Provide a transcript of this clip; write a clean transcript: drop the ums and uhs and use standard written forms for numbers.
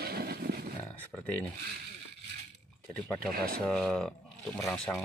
Nah, seperti ini. Jadi pada fase untuk merangsang